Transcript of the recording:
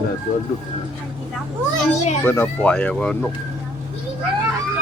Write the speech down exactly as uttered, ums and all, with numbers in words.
ตัวลูก เปิ้นเอาปล่อยอะว่านก